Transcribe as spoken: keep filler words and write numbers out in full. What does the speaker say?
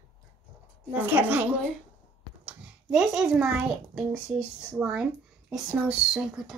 Let's get playing. This is my Bingsu slime. It smells so good.